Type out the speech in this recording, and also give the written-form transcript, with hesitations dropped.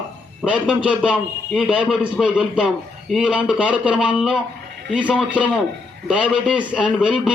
ప్రయత్నం చేద్దాం, ఈ డయాబెటీస్ పై గెలుద్దాం. ఇలాంటి కార్యక్రమాలను ఈ సంవత్సరము diabetes and well.